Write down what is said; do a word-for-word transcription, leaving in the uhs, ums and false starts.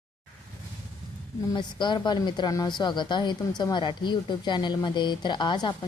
नमस्कार बालमित्रांनो, स्वागत आहे तुमचं मराठी यूट्यूब चॅनलमध्ये. तर आज आपण.